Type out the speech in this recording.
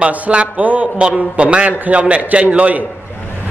បើស្លាប់ អូ បុណ្យប្រមាណខ្ញុំអ្នកចេញលុយ។